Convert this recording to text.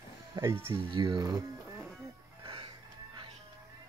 I see you.